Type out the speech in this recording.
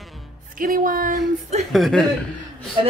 Skinny ones. And